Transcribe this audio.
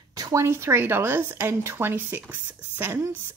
$23.26.